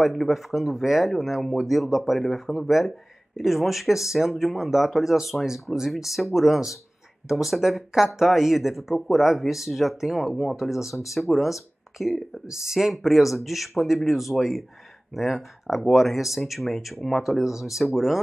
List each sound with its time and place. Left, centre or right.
0.0 s speech: centre